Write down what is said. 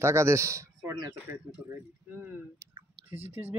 टाका देस. सोडण्याचा प्रयत्न करू राहिली. तिची तीच.